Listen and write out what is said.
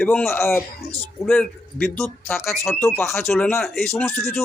এবং স্কুলের বিদ্যুৎ থাকা সত্ত্বেও পাখা চলে না, এই সমস্ত কিছু।